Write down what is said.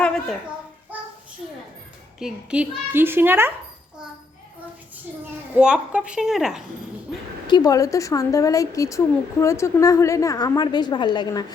হবে তো? কি কি কি সিঙ্গারা? কপ কপ সিঙ্গারা। কি বলো তো, সন্ধ্যাবেলায় কিছু মুখরোচক না হলে না আমার বেশ ভালো লাগে না।